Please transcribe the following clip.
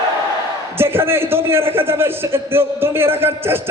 যেখানে দমিয়ে রাখা যাবে দমিয়ে রাখার চেষ্টা।